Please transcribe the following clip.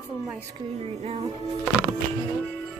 Off of my screen right now.